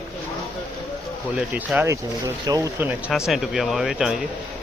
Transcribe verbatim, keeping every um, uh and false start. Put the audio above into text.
Quality સારી છે મિત્રો. ચૌદસો ને છાસઠ રૂપિયામાં વેચાણી છે.